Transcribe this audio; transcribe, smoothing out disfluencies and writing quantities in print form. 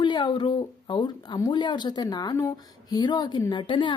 ಅಮೂಲ್ಯ ಅವ್ರ ಜೊತೆ ನಾನು ಹೀರೋ ಆಗಿ ನಟನೆ.